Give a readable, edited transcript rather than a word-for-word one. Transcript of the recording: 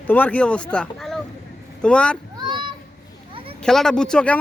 তোমার কি অবস্থা? তোমার খেলাটা বুঝছো কেমন?